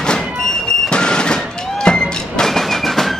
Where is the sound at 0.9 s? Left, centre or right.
Left.